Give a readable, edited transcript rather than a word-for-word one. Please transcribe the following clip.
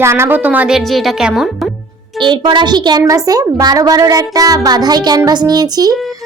জানাবো তোমাদের যে এটা কেমন। এরপর আসি ক্যানভাসে। 12-12-র একটা বাধাই ক্যানভাস নিয়েছি।